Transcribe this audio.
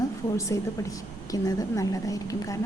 Force ചെയ്ത് പഠിക്കുന്നത് നല്ലതായിരിക്കും. കാരണം.